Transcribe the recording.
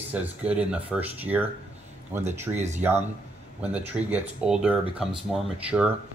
As good in the first year when the tree is young. When the tree gets older, becomes more mature,